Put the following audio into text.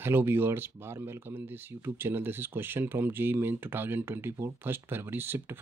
Hello viewers, warm welcome in this YouTube channel. This is question from JEE Main 2024 1st February shift.